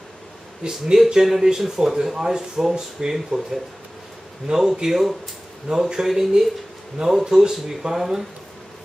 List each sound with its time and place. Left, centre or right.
0.6 s speech: right
0.9 s speech: centre
4.5 s speech: centre
7.9 s speech: centre